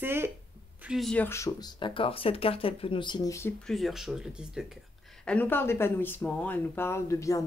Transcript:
C'est plusieurs choses, d'accord? Cette carte, elle peut nous signifier plusieurs choses, le 10 de cœur. Elle nous parle d'épanouissement, elle nous parle de bien.